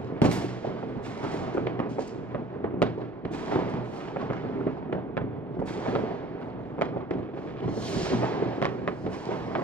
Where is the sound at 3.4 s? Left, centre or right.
Left.